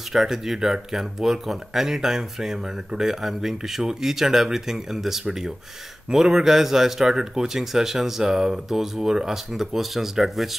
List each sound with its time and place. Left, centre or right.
0.1 s speech: centre